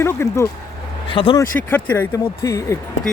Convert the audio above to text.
কিন্তু সাধারণ শিক্ষার্থীরা ইতিমধ্যেই একটি